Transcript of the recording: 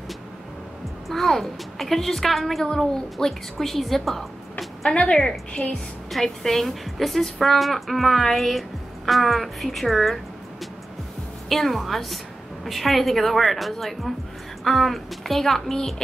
No, I could have just gotten like a little like squishy Zippo. Another case type thing. This is from my future in-laws. I'm trying to think of the word. I was like, huh. They got me